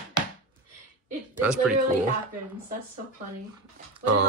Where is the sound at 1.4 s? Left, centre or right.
Centre.